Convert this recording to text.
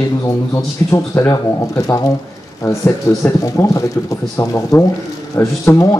Nous en discutions tout à l'heure en préparant cette rencontre avec le professeur Mordon. Justement,